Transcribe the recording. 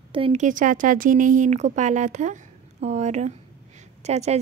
तो इनके चाचा जी ने ही इनको पाला था और चाचा।